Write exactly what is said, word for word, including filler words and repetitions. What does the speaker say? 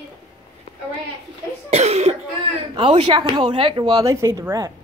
A rat. I wish I could hold Hector while they feed the rat.